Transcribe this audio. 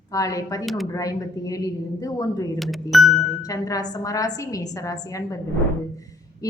காலை 11:57 1:27 வரை. சந்திராசிரம ராசி மேசராசி அன்பர்களுக்கு.